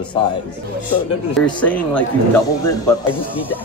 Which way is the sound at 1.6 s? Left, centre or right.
Centre.